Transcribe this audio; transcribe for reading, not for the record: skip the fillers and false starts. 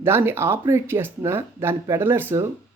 దాన్ని ఆపరేట్ చేస్తున్న దాని పెడలర్స్.